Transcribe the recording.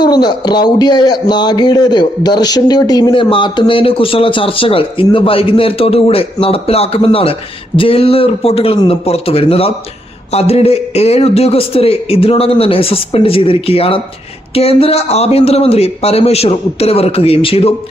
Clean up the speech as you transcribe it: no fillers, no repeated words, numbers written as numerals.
തുടർന്ന് റൌഡിയായ നാഗയുടേതോ ദർശന്റെയോ ടീമിനെ മാറ്റുന്നതിനെ കുറിച്ചുള്ള ചർച്ചകൾ ഇന്ന് വൈകുന്നേരത്തോടുകൂടെ നടപ്പിലാക്കുമെന്നാണ് ജയിലിലെ റിപ്പോർട്ടുകളിൽ നിന്നും പുറത്തു വരുന്നത്. അതിനിടെ 7 ഉദ്യോഗസ്ഥരെ ഇതിനോടകം തന്നെ സസ്പെൻഡ് ചെയ്തിരിക്കുകയാണ്. കേന്ദ്ര ആഭ്യന്തരമന്ത്രി പരമേശ്വർ ഉത്തരവിറക്കുകയും ചെയ്തു.